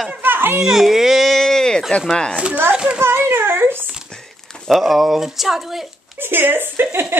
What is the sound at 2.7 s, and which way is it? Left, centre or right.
Children playing, centre.